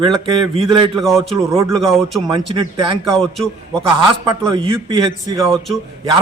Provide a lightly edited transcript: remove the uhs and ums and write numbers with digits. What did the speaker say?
వీళ్ళకి వీధి లైట్లు కావచ్చు, రోడ్లు కావచ్చు, మంచినీటి ట్యాంక్ కావచ్చు, ఒక హాస్పిటల్ UPHC కావచ్చు,